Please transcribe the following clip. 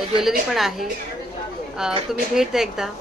Jewellery पण आहे. तुम्ही भेट द्या एकदा.